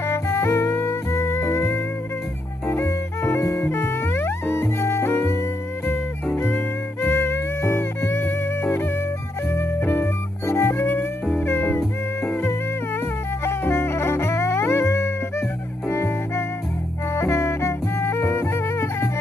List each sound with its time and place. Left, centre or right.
0.0 s music: left
9.8 s music: left
13.4 s music: left